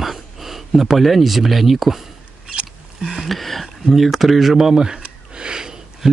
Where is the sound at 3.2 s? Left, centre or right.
Centre.